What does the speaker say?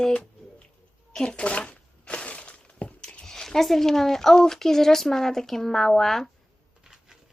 Carrefoura. Następnie mamy ołówki z Rossmanna, takie małe.